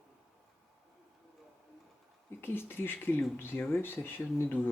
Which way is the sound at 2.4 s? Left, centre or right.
Left.